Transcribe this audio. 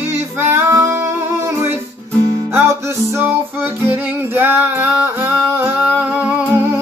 Found without the soul for getting down.